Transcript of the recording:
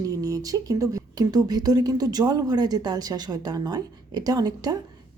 নিয়ে নিয়েছি, কিন্তু ভেতরে কিন্তু জল ভরা যে তালশাঁস হয় তা নয়, এটা অনেকটা।